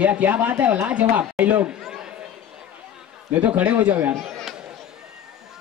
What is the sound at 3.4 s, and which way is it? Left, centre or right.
Speech, right.